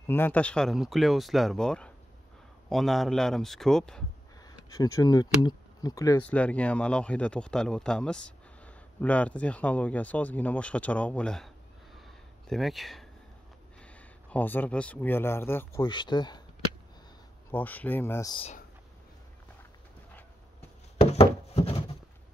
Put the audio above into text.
Bundan tashqari nukleuslar bor. Ona arilarimiz ko'p. Shuning uchun nukleuslarga ham alohida to'xtalib o'tamiz. Ularning texnologiyasi ozgina boshqacharoq bo'ladi. Demak, hozir biz uyalarni qo'yishni boshlaymiz.